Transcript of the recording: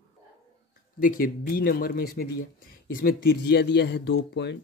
देखिए B number में इसमें दिया, इसमें त्रिज्या दिया है 2.